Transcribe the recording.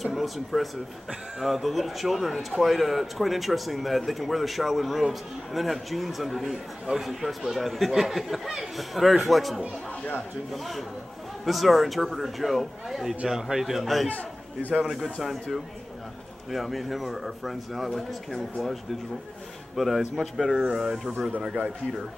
Most impressive. The little children, it's quite interesting that they can wear their Shaolin robes and then have jeans underneath. I was impressed by that as well. Very flexible. Yeah, jeans on too. This is our interpreter, Joe. Hey, Joe, how you doing, man? He's having a good time too. Yeah, me and him are friends now. I like his camouflage, digital. But he's much better interpreter than our guy Peter.